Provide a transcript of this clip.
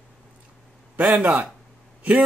Bandai, here